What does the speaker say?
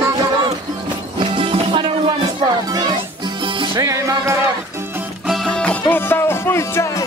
Mana wañuspa. Sinay manqaraku. Tuta uj p'unchay.